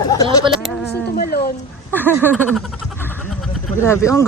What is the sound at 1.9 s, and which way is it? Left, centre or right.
Speech, centre.